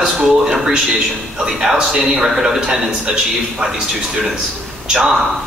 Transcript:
The school in appreciation of the outstanding record of attendance achieved by these two students. John.